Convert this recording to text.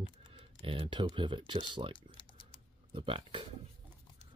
And toe pivot just like the back.